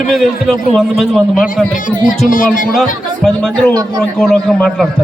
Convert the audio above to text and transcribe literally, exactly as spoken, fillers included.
మీద వెళ్తున్నప్పుడు వంద మంది వంద మాట్లాడతారు. ఇక్కడ కూర్చున్న వాళ్ళు కూడా పది మందిలో ఒకరు ఇంకొకరు ఒకరు మాట్లాడతారు.